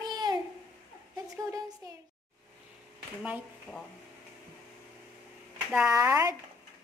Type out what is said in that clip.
Here. Let's go downstairs. You might fall. Dad?